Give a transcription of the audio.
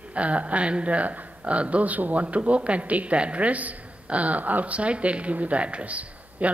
And those who want to go can take the address outside, they'll give you the address. You are